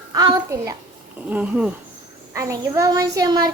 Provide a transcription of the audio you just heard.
ആവത്തില്ല. അല്ലെങ്കിൽ മനുഷ്യന്മാർക്ക്.